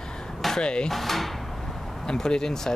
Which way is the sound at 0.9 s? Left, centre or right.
Centre.